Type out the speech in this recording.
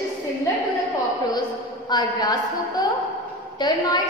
Similar to the cockroach are grasshopper, termites.